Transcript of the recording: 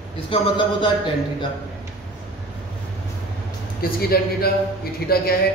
इसका मतलब होता है टेन थीटा। किसकी टेन थीटा? ये थीटा क्या है?